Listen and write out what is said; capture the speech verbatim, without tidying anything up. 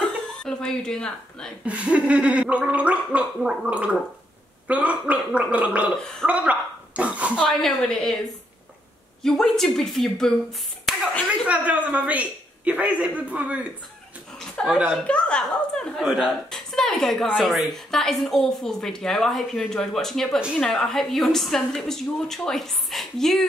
I love how you're doing that. No. I know what it is. You're way too big for your boots. I got the big fat toes on my feet. Your face ain't big for my boots. Well done. You got that. Well done. Well done. So there we go, guys. Sorry. That is an awful video. I hope you enjoyed watching it, but you know, I hope you understand that it was your choice. You